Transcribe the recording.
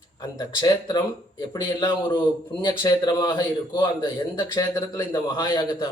அந்த க்ஷேத்திரம் எப்படியெல்லாம் ஒரு புண்ணிய க்ஷேத்திரமாக இருக்கோ அந்த எந்த க்ஷேத்திரத்தில் இந்த மகாயாகத்தை